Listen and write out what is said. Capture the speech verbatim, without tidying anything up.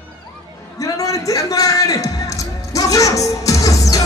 You don't know the thing going already.